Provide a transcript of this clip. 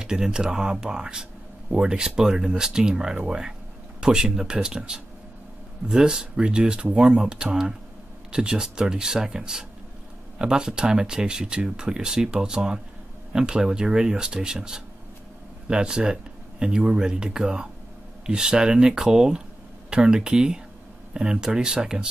Into the hot box, where it exploded in the steam right away, pushing the pistons. This reduced warm-up time to just 30 seconds, about the time it takes you to put your seatbelts on and play with your radio stations. That's it, and you were ready to go. You sat in it cold, turned the key, and in 30 seconds